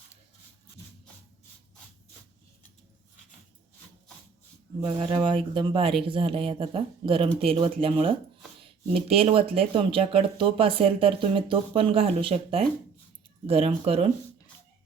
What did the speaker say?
बघा, रवा एकदम बारीक झाला आहे आता गरम तेल ओतल्यामुळं. मी तेल ओतलं आहे, तुमच्याकडं तूप असेल तर तुम्ही तूप पण घालू शकताय गरम करून.